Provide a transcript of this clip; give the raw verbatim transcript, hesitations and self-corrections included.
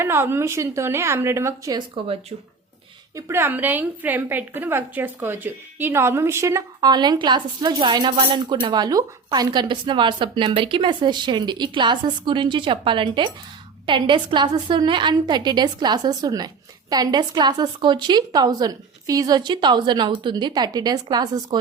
Normal మిషన్తోనే embroidering work చేసుకోవచ్చు. ఇప్పుడు embroidering frame పెట్టుకుని వర్క్ చేసుకోవచ్చు. ఈ normal machine online క్లాసెస్లో జాయిన్ అవ్వాలనుకున్న వాళ్ళు పైన కనిపిస్తున్న వాట్సాప్ నెంబర్కి మెసేజ్ చేయండి. ఈ క్లాసెస్ గురించి చెప్పాలంటే ten days classes ఉన్నాయి and thirty days classes ఉన్నాయి. టెన్ డేస్ క్లాసెస్కి వచ్చి థౌజండ్, ఫీజు వచ్చి థౌజండ్ అవుతుంది. థర్టీ డేస్ క్లాసెస్కి.